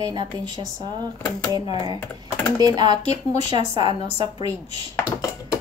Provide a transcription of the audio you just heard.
Natin siya sa container. And then, keep mo siya sa fridge.